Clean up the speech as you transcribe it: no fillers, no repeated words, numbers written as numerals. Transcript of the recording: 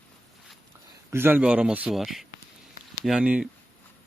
Güzel bir aroması var. Yani.